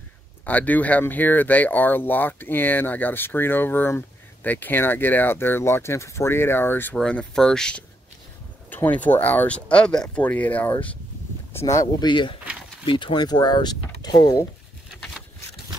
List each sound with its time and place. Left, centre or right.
0.5 s speech: centre
7.0 s speech: centre
8.6 s speech: left
11.6 s speech: left
12.1 s speech: left